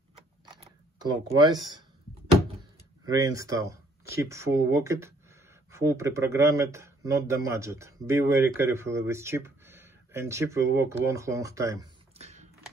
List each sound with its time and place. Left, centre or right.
0.5 s a sound: centre
3.1 s speech: centre
12.2 s typing: right